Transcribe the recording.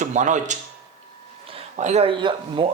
మనోజ్. ఇక.